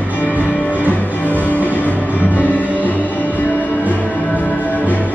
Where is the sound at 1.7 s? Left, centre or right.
Left.